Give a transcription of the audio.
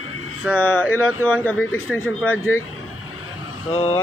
Sa LRT1 Cavite Extension Project. So,